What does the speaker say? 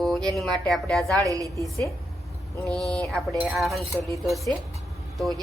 એની માટે આપણે આ જાળી લીધી છે ને આપણે આ હંસો લીધો છે. તો.